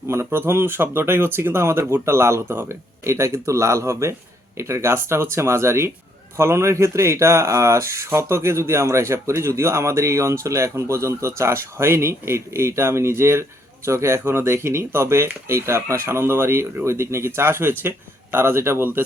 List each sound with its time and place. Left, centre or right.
0.1 s speech: right